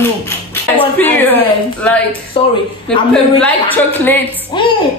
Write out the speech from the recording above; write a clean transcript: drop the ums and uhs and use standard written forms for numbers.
No. Experience, like, sorry, I like chocolate.